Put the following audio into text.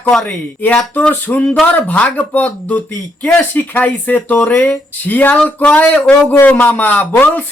করে, এত সুন্দর ভাগ পদ্ধতি কে শিখাইছে তোরে? শিয়াল কয়, ওগো মামা, বলছি।